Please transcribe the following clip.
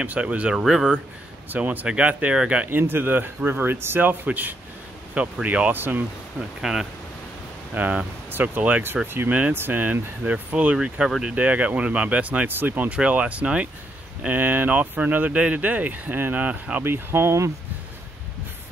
Campsite was at a river, so once I got there, I got into the river itself, which felt pretty awesome. I kind of soaked the legs for a few minutes, and they're fully recovered today. I got one of my best nights sleep on trail last night, and off for another day today. And I'll be home.